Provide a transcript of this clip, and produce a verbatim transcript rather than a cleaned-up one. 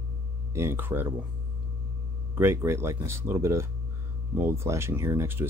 Incredible. Great, great likeness. A little bit of mold flashing here next to his.